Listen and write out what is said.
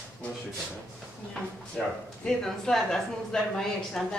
Nu, šitā, ja? Jā. Jā. Ciet un slēdzās mūsu darbā iekšā.